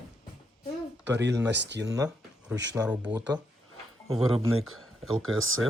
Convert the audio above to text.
Таріль настінна, ручна робота. Виробник ЛКСФ.